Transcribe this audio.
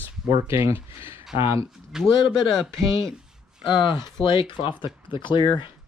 Working. A little bit of paint flake off the clear.